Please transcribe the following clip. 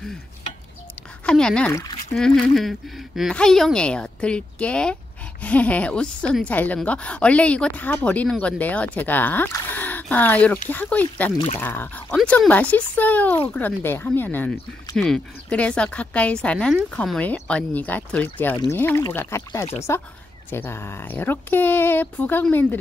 하면은 활용해요. 들깨 웃순 자른 거 원래 이거 다 버리는 건데요. 제가 이렇게 하고 있답니다. 엄청 맛있어요. 그런데 하면은 그래서 가까이 사는 거물 언니가 둘째 언니 형부가 갖다 줘서 제가 이렇게 부각 만들어.